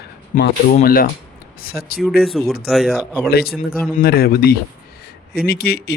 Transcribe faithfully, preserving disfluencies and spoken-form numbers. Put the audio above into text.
മാത്രവുമല്ല, സച്ചിയുടെ സുഹൃത്തായ അവളെ ചെന്ന് കാണുന്ന രേവതി എനിക്ക്.